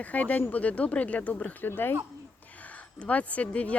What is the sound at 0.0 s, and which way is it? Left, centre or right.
Speech, left.